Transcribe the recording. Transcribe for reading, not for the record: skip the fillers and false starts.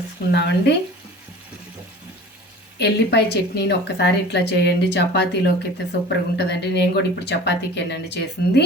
చేసుకుందామండి. ఎల్లిపాయ చట్నీని ఒక్కసారి ఇట్లా చేయండి, చపాతీలోకి అయితే సూపర్గా ఉంటుందండి. నేను కూడా ఇప్పుడు చపాతీకేనండి చేసింది.